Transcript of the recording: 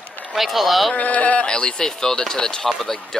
Like, hello? At least they filled it to the top of the